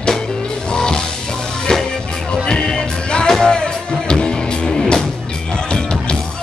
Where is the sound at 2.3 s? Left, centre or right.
Centre.